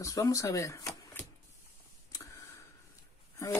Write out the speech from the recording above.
Vamos a ver. A ver.